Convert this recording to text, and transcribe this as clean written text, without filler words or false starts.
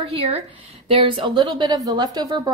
Here, there's a little bit of the leftover